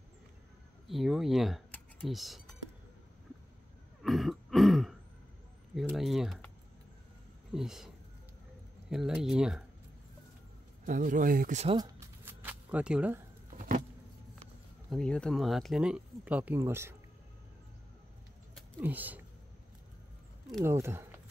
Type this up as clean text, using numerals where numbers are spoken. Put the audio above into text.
यो यहाँ इस, यसलाई यहाँ इस, यसलाई यहाँ। अब रहेको छ कतिवटा। अब यो त म हातले नै प्लकिङ गर्छु। इस, लौ त।